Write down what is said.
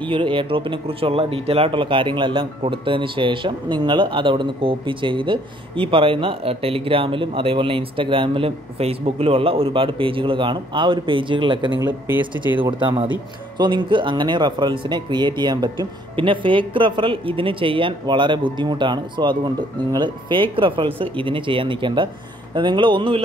ഈ ഒരു എയർ ഡ്രോപ്പിനെ കുറിച്ചുള്ള ഡീറ്റെയിൽ ആയിട്ടുള്ള കാര്യങ്ങളെല്ലാം കൊടുത്തതിന് ശേഷം നിങ്ങൾ അതവിടെ നിന്ന് കോപ്പി ചെയ്ത് ഈ പറയുന്ന ടെലിഗ്രാമിലും അതേപോലെ തന്നെ ഇൻസ്റ്റാഗ്രാമിലും ഫേസ്ബുക്കിലുമുള്ള ഒരുപാട് പേജുകൾ കാണും. ആ ഒരു പേജുകളിലൊക്കെ നിങ്ങൾ പേസ്റ്റ് ചെയ്ത് കൊടുത്താൽ മതി. സോ നിങ്ങൾക്ക് അങ്ങനെ റെഫറൽസിനെ ക്രിയേറ്റ് ചെയ്യാൻ പറ്റും. പിന്നെ ഫേക്ക് റെഫറൽ ഇതിന് ചെയ്യാൻ വളരെ ബുദ്ധിമുട്ടാണ്. സോ അതുകൊണ്ട് നിങ്ങൾ ഫേക്ക് റെഫറൽസ് ഇതിന് ചെയ്യാൻ നിൽക്കേണ്ട. നിങ്ങൾ ഒന്നുമില്ല.